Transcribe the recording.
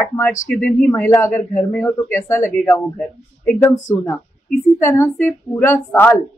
8 मार्च के दिन ही महिला अगर घर में हो तो कैसा लगेगा वो घर, एकदम सूना। इसी तरह से पूरा साल।